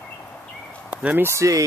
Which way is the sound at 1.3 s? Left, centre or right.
Right.